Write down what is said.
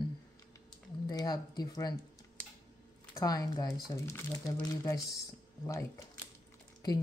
They have different kind, guys, so whatever you guys like. You can